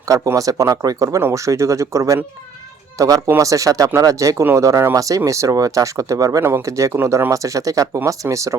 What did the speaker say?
কার্পু মাছের পোনা ক্রয় করবেন অবশ্যই যোগাযোগ করবেন। তো কার্পু মাছের সাথে আপনারা যে কোনো ধরনের মাছই মিশ্রভাবে চাষ করতে পারবেন এবং যে কোনো ধরনের মাছের সাথে কার্পু মাছ মিশ্র।